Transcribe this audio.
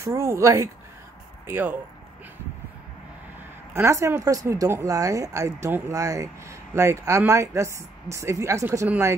True. Like, yo. And I say I'm a person who don't lie. I don't lie. Like, I might, that's, if you ask me a question, I'm like,